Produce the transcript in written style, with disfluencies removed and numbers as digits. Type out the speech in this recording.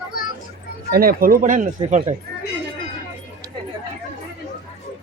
એને ખોલવું પડે ને શ્રીફળ કઈ.